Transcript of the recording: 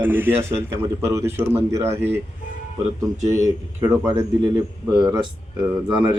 निधी असेल, त्यामध्ये पर्वतेश्वर मंदिर आहे, परत तुमचे खेडोपाड्यात दिलेले जाणारे.